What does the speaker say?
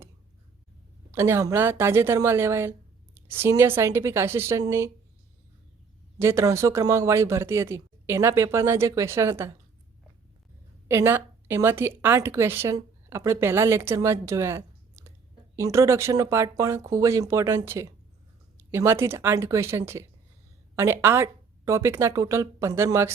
અને હમણાં તાજેતરમાં લેવાયેલ સિનિયર સાયન્ટિફિક આસિસ્ટન્ટની જે 300 ક્રમાંકવાળી ભરતી હતી, એના પેપરના જે ક્વેશ્ચન હતા, એમાંથી આઠ ક્વેશ્ચન આપણે પહેલાં લેક્ચરમાં જ જોયા. ઇન્ટ્રોડક્શનનો પાર્ટ પણ ખૂબ જ ઇમ્પોર્ટન્ટ છે, એમાંથી જ આઠ ક્વેશ્ચન છે અને આ ટોપિકના ટોટલ 15 માર્ક્સ.